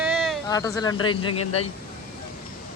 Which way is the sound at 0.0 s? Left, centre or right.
Centre.